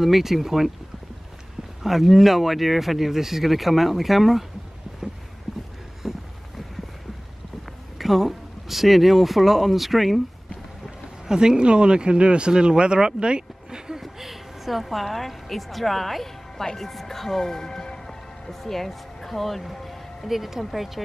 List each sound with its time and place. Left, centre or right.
0.0 s speech: centre
1.8 s speech: centre
6.0 s boat: centre
8.0 s speech: centre
11.2 s speech: centre
14.0 s a woman's voice: centre
20.2 s speech: centre